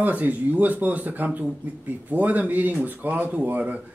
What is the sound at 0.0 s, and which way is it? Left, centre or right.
Speech, right.